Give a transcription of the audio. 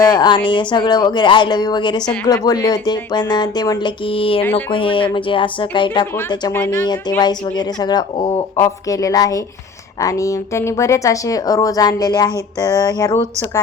आणि सगळं वगैरे I love you वगैरे सगळं बोलले होते, पण ते म्हटले की नको हे म्हणजे असं काही टाकू, त्याच्यामुळे मी ते वाईस वगैरे सगळं ऑफ केलेलं आहे. आणि त्यांनी बरेच असे रोज आणलेले आहेत. ह्या रोजचं काय.